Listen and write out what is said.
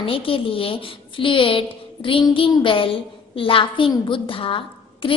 के लिए flute, ringing bell, laughing Buddha,